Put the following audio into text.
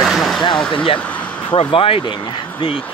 Channels, and yet providing the